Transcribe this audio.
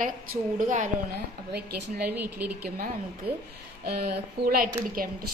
ചൂട് കാലമാണ്. അപ്പോൾ വെക്കേഷനിൽ വീട്ടിലിരിക്കുമ്പോൾ നമുക്ക് കൂളായിട്ട് കുടിക്കാൻ വേണ്ടി.